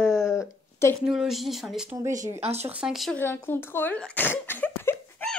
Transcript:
Technologie, enfin laisse tomber, j'ai eu 1 sur 5 sur un contrôle.